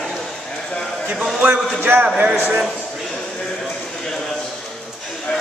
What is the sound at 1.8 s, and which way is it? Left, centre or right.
Speech, right.